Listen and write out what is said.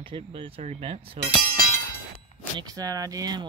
It, but it's already bent, so nix that idea and